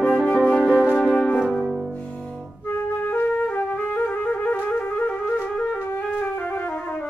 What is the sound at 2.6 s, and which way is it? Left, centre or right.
Music, left.